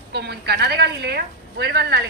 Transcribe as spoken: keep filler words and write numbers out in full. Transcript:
Como en Caná de Galilea, vuelvan la